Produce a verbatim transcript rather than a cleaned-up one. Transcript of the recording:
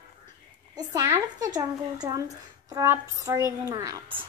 The sound of the jungle drums throbs through the night.